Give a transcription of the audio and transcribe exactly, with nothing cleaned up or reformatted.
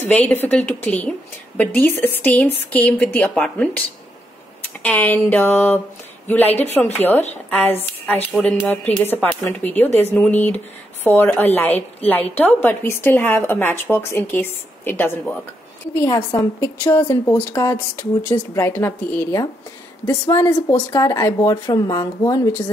Very difficult to clean, but these stains came with the apartment, and uh, you light it from here, as I showed in my previous apartment video. There's no need for a light lighter, but we still have a matchbox in case it doesn't work. We have some pictures and postcards to just brighten up the area. This one is a postcard I bought from Mangwon, which is a